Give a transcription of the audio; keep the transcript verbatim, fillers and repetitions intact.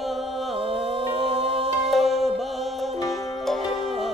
ば。